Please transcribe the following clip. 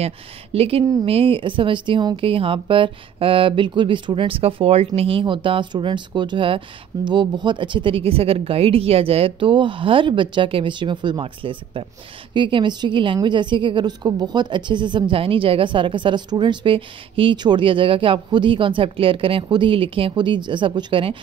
लेकिन मैं समझती हूँ कि यहाँ पर बिल्कुल भी स्टूडेंट्स का फ़ॉल्ट नहीं होता। स्टूडेंट्स को जो है वो बहुत अच्छे तरीके से अगर गाइड किया जाए तो हर बच्चा केमिस्ट्री में फुल मार्क्स ले सकता है, क्योंकि केमिस्ट्री की लैंग्वेज ऐसी है कि अगर उसको बहुत अच्छे से समझाया नहीं जाएगा, सारा का सारा स्टूडेंट्स पे ही छोड़ दिया जाएगा कि आप खुद ही कॉन्सेप्ट क्लियर करें, खुद ही लिखें, खुद ही सब कुछ करें।